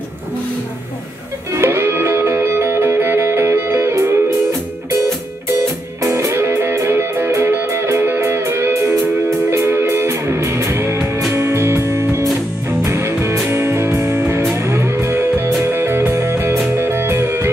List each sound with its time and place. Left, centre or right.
1.5 s music: right
6.0 s music: right